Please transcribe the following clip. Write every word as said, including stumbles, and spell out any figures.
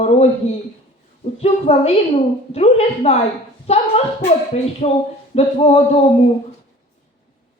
Порозі. У цю хвилину, друже, знай, сам Господь прийшов до твого дому.